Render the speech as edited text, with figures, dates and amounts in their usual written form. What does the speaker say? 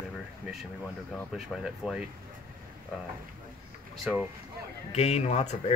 Whatever mission we wanted to accomplish by that flight. So gain lots of